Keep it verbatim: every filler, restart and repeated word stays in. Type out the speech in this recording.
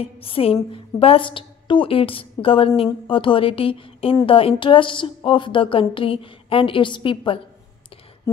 Seem best to its governing authority in the interests of the country and its people.